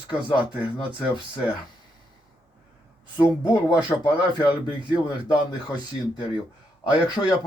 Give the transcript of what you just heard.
Сказати на це все? Сумбур, ваша парафія об'єктивних даних осінтерів. А якщо я